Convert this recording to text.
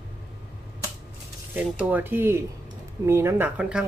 เป็นตัวที่ มีน้ำหนักค่อนข้าง